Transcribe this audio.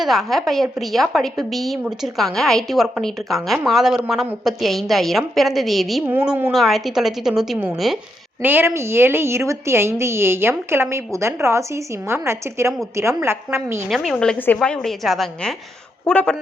அடுத்ததாக பெயர் பிரியா, படிப்பு பிஇ முடிச்சிருக்காங்க. ஐடி ஒர்க் பண்ணிட்டு இருக்காங்க. மாத வருமானம் 35,000. பிறந்த தேதி 3/3/1993. நேரம் 7:25 AM. கிழமை புதன், ராசி சிம்மம், நட்சத்திரம் உத்திரம், லக்னம் மீனம். இவங்களுக்கு செவ்வாய் உடைய ஜாதகங்க. கூட பிறந்த